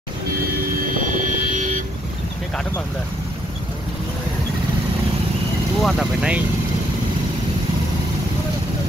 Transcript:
Ke ka ta bam da. Tu anda pai nai.